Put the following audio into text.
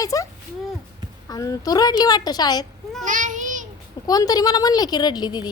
आणि तू रडली वाटतं शाळेत? नाही. कोणतरी मला म्हणलं की रडली दीदी.